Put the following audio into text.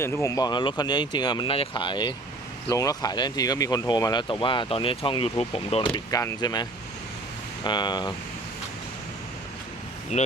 อย่างที่ผมบอกนะรถคันนี้จริงๆอ่ะมันน่าจะขาย ลงแล้วขายได้ทันทีก็มีคนโทรมาแล้ว แต่ว่าตอนนี้ช่อง YouTube ผมโดนปิดกั้นใช่ไหม เนื่อง